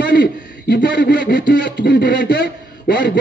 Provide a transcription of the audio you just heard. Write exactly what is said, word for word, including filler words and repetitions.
కానీ ఇప్పటికి కూడా గుర్తు తెచ్చుకుంటారంటే వారు.